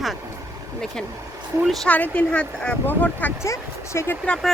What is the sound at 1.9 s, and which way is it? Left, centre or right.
Speech, left.